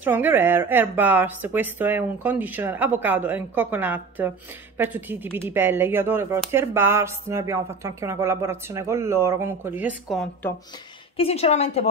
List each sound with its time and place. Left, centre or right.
0.0 s speech: centre
11.1 s a woman's voice: left